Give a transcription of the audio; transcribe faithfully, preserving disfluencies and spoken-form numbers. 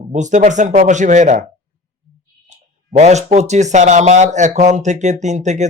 বুঝতে পারছেন প্রবাসী ভাইয়েরা? বয়স পঁচিশ স্যার, আমার এখন থেকে তিন থেকে।